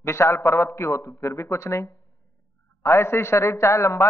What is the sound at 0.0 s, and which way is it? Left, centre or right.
A man's voice, left.